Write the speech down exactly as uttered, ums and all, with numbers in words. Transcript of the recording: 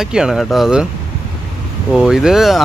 ബാക്കിയാണ് കേട്ടോ അത്. ഓ, ഇത്.